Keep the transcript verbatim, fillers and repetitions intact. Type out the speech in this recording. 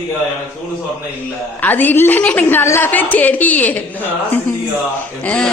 எனக்கு சூடு சொரணை இல்ல. அது இல்லைன்னு எனக்கு நல்லாவே தெரியும். என்ன வேணா செஞ்சுக்கோ. எப்படி.